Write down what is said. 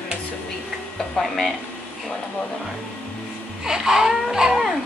A 2-week appointment. You want to hold on?